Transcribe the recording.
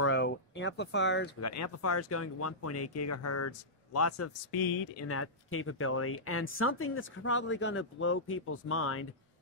amplifiers. We've got amplifiers going to 1.8 gigahertz, lots of speed in that capability, and something that's probably going to blow people's mind.